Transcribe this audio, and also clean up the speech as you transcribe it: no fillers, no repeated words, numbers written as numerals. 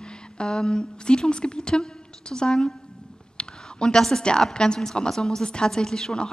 Siedlungsgebiete sozusagen. Und das ist der Abgrenzungsraum, also man muss es tatsächlich schon auch